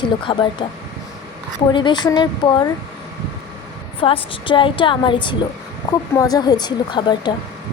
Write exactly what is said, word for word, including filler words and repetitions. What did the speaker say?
খাবারটা। পরিবেশনের পর ফার্স্ট ট্রাইটা আমারই ছিল। খুব মজা হয়েছিল খাবারটা।